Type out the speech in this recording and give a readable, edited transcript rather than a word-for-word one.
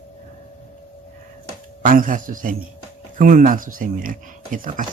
망사수세미, 그물망 수세미를 이렇게 똑같이.